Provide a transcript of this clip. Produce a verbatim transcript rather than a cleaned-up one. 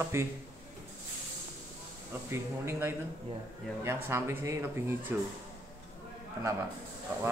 Lebih lebih kuning lah itu. Ya, ya. Yang samping sini lebih hijau. Kenapa? Kok?